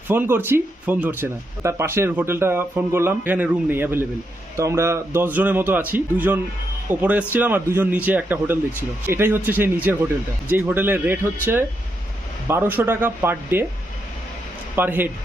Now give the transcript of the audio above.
Phone করছি, phone ধরছে না। তার পাশের হোটেলটা ফোন করলাম, এখানে রুম নেই অ্যাভেলেবেল। তো আমরা 10 জনের মতো আছি, দুজন ওপরে এসেছিলাম আর দুজন নিচে একটা হোটেল দেখছিল। এটাই হচ্ছে সেই নিচের হোটেলটা, যেই হোটেলের রেট হচ্ছে 1200 টাকা per day per head.